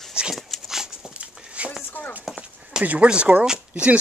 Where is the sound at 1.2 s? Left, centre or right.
Right.